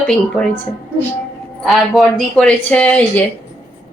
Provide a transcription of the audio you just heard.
Pink পরেছে। আর বর্দি করেছে এই যে।